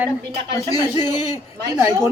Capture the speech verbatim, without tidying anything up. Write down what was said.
Maski si inay ko.